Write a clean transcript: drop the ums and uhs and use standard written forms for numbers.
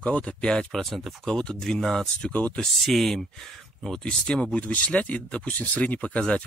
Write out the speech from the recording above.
У кого-то 5%, у кого-то 12%, у кого-то 7%. Вот, и система будет вычислять, и, допустим, средний показатель.